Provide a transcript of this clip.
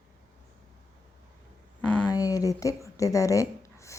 ಈ ರೀತಿ ಕೊಟ್ಟಿದ್ದಾರೆ.